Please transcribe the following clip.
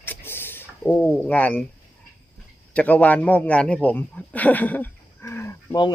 โอ้งาน จักรวาลมอบงานให้ผม มอบ